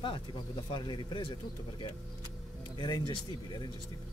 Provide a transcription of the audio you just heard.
Proprio da fare le riprese e tutto, perché era ingestibile, era ingestibile.